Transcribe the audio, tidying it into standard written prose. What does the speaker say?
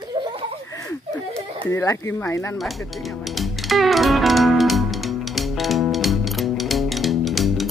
Ini lagi mainan Mas Kecilnya Mas.